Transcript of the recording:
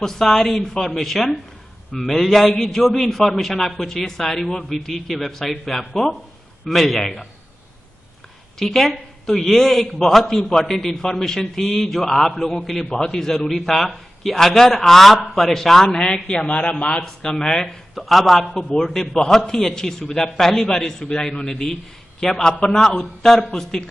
सारी इंफॉर्मेशन मिल जाएगी। जो भी इंफॉर्मेशन आपको चाहिए सारी वो वीटीई के वेबसाइट पे आपको मिल जाएगा। ठीक है, तो ये एक बहुत ही इंपॉर्टेंट इंफॉर्मेशन थी जो आप लोगों के लिए बहुत ही ज़रूरी था कि अगर आप परेशान हैं कि हमारा मार्क्स कम है तो अब आपको बोर्ड ने बहुत ही अच्छी सुविधा, पहली बार ये सुविधा इन्होंने दी कि अब अपना उत्तर पुस्तिका।